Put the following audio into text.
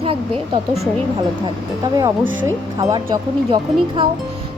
থাকবে তত শরীর ভালো থাকবে। তবে অবশ্যই খাবার যখনই যখনই খাও।